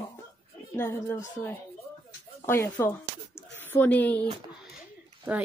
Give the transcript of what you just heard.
No, there was three. Oh yeah, four. Funny, like.